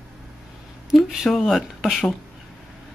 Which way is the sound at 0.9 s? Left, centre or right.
Centre.